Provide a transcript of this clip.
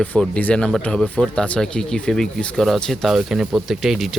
4, design নাম্বারটা হবে 4। তাছাড়া কী কী ফেব্রিক ইউজ করা আছে তাও এখানে প্রত্যেকটাই ডিটেলস।